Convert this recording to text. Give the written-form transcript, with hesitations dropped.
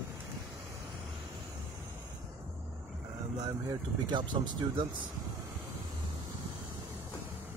And I'm here to pick up some students.